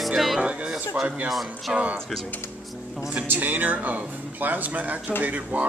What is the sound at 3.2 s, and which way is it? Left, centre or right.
Speech, right.